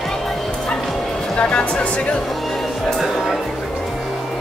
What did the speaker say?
Der er garanteret sikkerhed på.